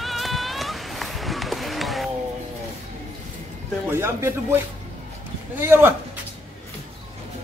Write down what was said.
Booy, yaa am bett booy, da nga yelwaan.